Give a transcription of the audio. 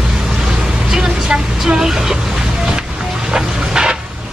Chun, chun.